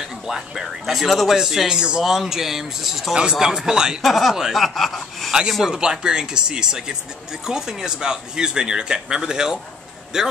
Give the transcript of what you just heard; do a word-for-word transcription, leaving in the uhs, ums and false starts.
And blackberry. Maybe That's another way of saying you're wrong, James. This is totally wrong. That was, that was polite. That was polite. I get more of the blackberry and cassis. Like it's the, the cool thing is about the Hughes Vineyard. Okay, remember the hill? They're